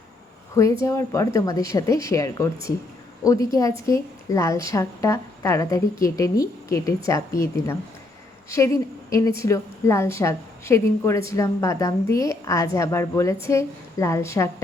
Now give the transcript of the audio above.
হয়ে যাওয়ার পর তোমাদের সাথে শেয়ার করছি। ওদিকে আজকে লাল শাকটা তাড়াতাড়ি কেটে নিই, কেটে চাপিয়ে দিলাম। সেদিন এনেছিল লাল শাক, সেদিন করেছিলাম বাদাম দিয়ে, আজ আবার বলেছে লাল শাকটা।